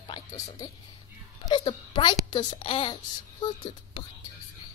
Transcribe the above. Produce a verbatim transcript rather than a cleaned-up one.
Brightness of it. What is the brightness as? What is the brightness?